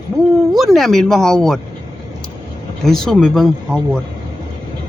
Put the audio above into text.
บู๊นแนมเห็นบ่หอโหวด ให้ซูมไปเบิ่งหอโหวด